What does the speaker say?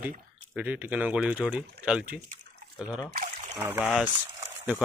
ଏଠି ଟିକେ ନା ଗୋଳି ହେଉଛି, ଚାଲିଛି ଏଥର। ବାସ୍। ଦେଖ।